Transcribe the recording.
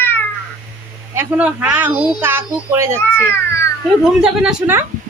এখনো হা হু কাকু করে যাচ্ছে। তুমি ঘুম যাবে না শোনা?